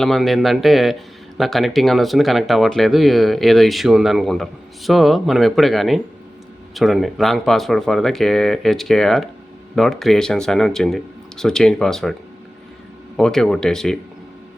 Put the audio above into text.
మంది ఏంటంటే నాకు కనెక్టింగ్ అని వస్తుంది, కనెక్ట్ అవ్వట్లేదు, ఏదో ఇష్యూ ఉందనుకుంటారు. సో మనం ఎప్పుడే కానీ చూడండి, wrong password for the khkr.creations అని వచ్చింది. So change password okay కొట్టేసి.